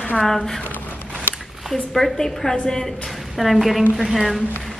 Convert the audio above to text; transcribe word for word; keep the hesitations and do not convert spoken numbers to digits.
I have his birthday present that I'm getting for him.